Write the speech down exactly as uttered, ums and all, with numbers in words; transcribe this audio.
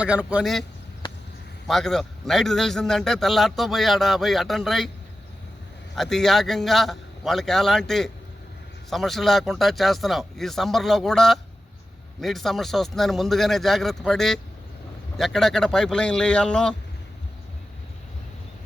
కనుక్కొని మాకు నైట్ తెలిసిందంటే తెల్లారితో పోయి ఆడ పోయి అటెండర్ అయ్యి అతి ఏకంగా వాళ్ళకి ఎలాంటి సమస్య లేకుండా చేస్తున్నాం. ఈ సమ్మర్లో కూడా నీటి సమస్య వస్తుందని ముందుగానే జాగ్రత్త పడి ఎక్కడెక్కడ పైప్ లైన్లు వేయాలనో.